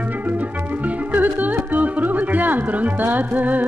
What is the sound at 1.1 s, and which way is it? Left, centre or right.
Music, right.